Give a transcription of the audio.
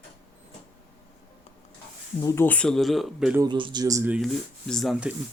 Bu dosyaları BeLoader cihazı ile ilgili bizden teknik